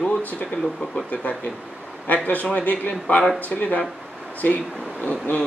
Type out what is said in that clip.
রোজ সেটাকে লক্ষ্য করতে থাকেন। একটা সময় দেখলেন পাড়ার ছেলেরা সেই